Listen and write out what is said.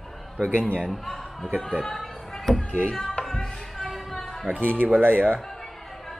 Pag ganyan, look at that. Okay? Maghihiwalay ah.